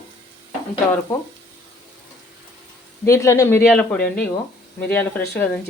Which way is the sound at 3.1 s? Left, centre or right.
Centre.